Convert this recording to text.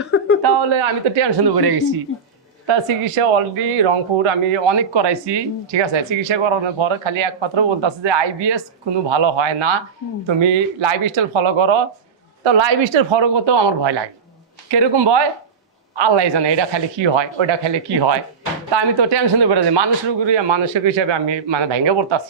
তাহলে আমি তো টেনশনে পড়ে গেছি। তা চিকিৎসা অলরেডি রংপুর আমি অনেক করাইছি, ঠিক আছে। চিকিৎসা করানোর পর খালি একমাত্র বলতেছে যে আইবিএস কোনো ভালো হয় না, তুমি life style follow করো। তো life style follow করতেও আমার ভয় লাগে। কিরকম ভয় আল্লাহ জানে, এটা খালি কি হয়, ওইটা খালি কি হয়। তা আমি তো টেনশনে পড়ে যাই, মানুষের উপরে মানসিক হিসাবে আমি মানে ভেঙে পড়তাছি।